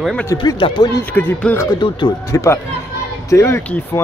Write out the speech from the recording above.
Ouais, moi, c'est plus de la police que j'ai peur que d'autres choses. C'est pas... C'est eux qui font.